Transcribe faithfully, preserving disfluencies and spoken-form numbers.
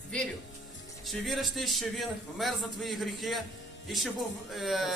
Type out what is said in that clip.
Вірю. Чи віриш ти, що він вмер за твої гріхи і що був е,